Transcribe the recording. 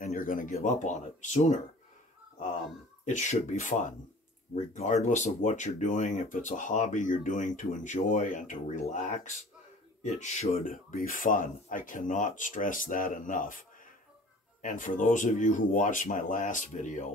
And you're going to give up on it sooner. It should be fun, regardless of what you're doing. If it's a hobby you're doing to enjoy and to relax, it should be fun. I cannot stress that enough. And for those of you who watched my last video,